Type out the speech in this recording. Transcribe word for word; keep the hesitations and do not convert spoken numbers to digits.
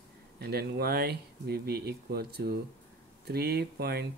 And then Y will be equal to three point.